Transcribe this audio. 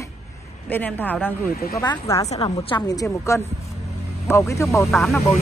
Bên em Thảo đang gửi tới các bác giá sẽ là 100.000 trên một cân. Bầu kích thước bầu 8 là bầu.